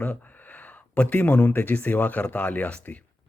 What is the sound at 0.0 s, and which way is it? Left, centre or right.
Speech, left.